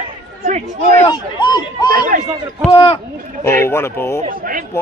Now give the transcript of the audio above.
Oh, what a ball.